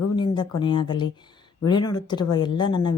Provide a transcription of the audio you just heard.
ನಗುವಿನಿಂದ ಕೊನೆಯಾಗಲಿ. Video ನೋಡುತ್ತಿರುವ ಎಲ್ಲ ನನ್ನ.